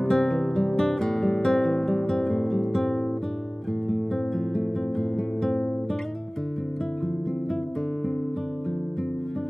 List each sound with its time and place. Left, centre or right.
0.0 s guitar: left
2.2 s music: centre
5.1 s music: centre